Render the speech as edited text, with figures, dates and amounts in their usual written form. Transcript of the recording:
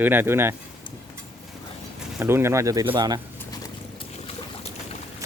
ถือหน่อยถือหน่อย มาลุ้นกันว่าจะติดหรือเปล่านะ